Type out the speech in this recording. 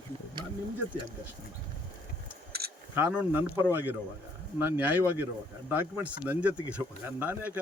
ನಾನು ನಿಮ್ಮ ಜೊತೆ ಯಾಕೆ ಘರ್ಷಣೆ ಮಾಡ್ತೀನಿ? ಕಾನೂನು ನನ್ನ ಪರವಾಗಿರುವಾಗ, ನಾನು ನ್ಯಾಯವಾಗಿರುವಾಗ, ಡಾಕ್ಯುಮೆಂಟ್ಸ್ ನನ್ನ ಜೊತೆಗಿರುವಾಗ ನಾನು ಯಾಕೆ?